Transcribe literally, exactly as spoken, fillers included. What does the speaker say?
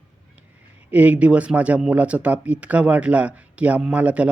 एक दिवस माझ्या मुलाचा ताप इतका वाढला की आम्हाला त्याला.